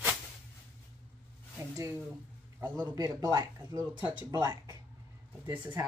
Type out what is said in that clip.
And do a little bit of black, a little touch of black. But this is how